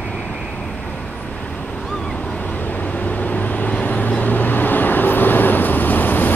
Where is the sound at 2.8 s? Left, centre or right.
Left.